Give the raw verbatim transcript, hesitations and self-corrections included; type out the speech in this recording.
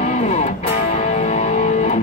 (no speech)